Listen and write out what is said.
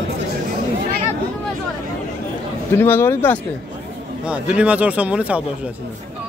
2,5 ҳазор дастме? Ha, 2,5 ҳазор сомонӣ савдо шудааст ина.